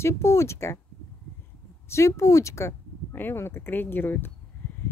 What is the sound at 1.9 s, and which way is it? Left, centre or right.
Speech, left.